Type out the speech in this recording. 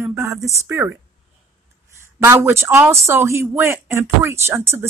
By the Spirit, by which also he went and preached unto the